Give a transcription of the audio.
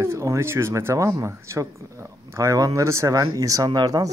Onu hiç üzme, tamam mı? Çok hayvanları seven insanlardan.